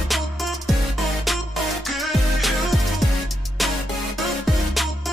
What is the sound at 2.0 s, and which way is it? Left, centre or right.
Music, centre.